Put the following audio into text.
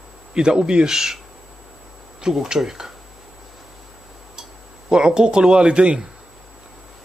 I da ubiješ drugog čovjeka. Wa uququl walidain.